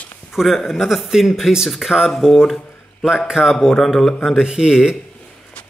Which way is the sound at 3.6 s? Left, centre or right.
Centre.